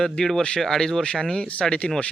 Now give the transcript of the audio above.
1.5 वर्ष, 2.5 वर्ष आणि 3.5 वर्ष.